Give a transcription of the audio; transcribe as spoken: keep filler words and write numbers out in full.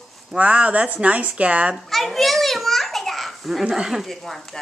Wow, that's nice, Gab. I really wanted that. I know you did want that.